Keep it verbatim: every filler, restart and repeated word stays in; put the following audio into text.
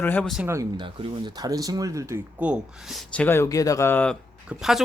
해볼 생각입니다. 그리고 이제 다른 식물들도 있고, 제가 여기에다가 그 파종